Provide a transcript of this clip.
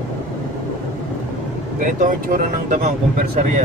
Ganito ang itsura ng Dammam compare sa Riyadh.